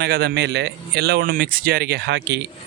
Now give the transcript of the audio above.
ಒಣಗಾದ ಮೇಲೆ ಎಲ್ಲವನ್ನು ಮಿಕ್ಸ್ ಜಾರಿಗೆ ಹಾಕಿ.